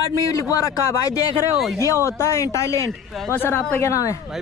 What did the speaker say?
में लिखवा रखा है भाई, देख रहे हो, ये होता है टैलेंट। और सर आपका क्या नाम है?